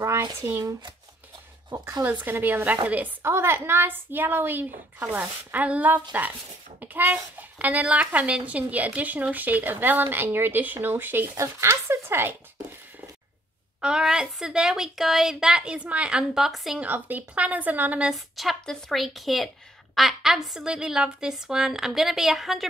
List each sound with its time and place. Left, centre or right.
0.5 s speech: right
2.0 s a child's voice: right
3.3 s a child's voice: right
13.7 s a woman's voice: centre
16.8 s a child's voice: right
18.1 s a woman's voice: centre